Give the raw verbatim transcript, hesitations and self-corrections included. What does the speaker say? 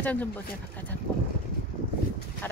좀 보세요. 백과장.